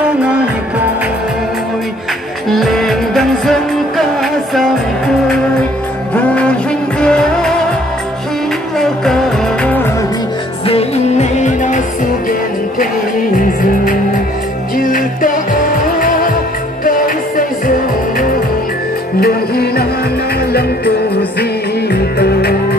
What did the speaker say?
Ngai poi leng dang zong ka sang poi bu hing dia hing lo ka hi ze in nei na su gen thei zing gil ta ka sei zong lung hi na na lang tu zi ta.